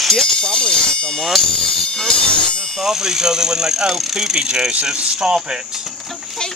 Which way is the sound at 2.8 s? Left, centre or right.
Centre.